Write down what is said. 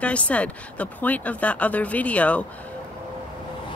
I said, the point of that other video.